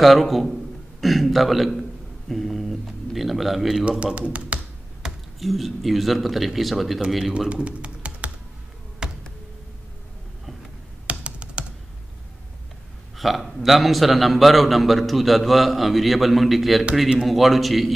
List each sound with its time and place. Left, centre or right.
0.0 s a man's voice: centre
4.5 s computer keyboard: right
5.0 s a sound: centre
5.4 s a man's voice: centre
7.4 s typing: right
9.0 s a sound: centre
11.1 s computer keyboard: right
13.2 s a man's voice: centre